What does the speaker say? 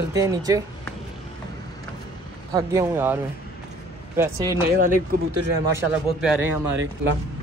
चलते हैं नीचे, थक गया हूँ यार मैं। वैसे नए वाले कबूतर जो है माशाल्लाह बहुत प्यारे हैं हमारे।